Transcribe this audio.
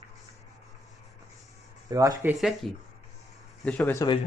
Eu acho que é esse aqui. Deixa eu ver se eu vejo.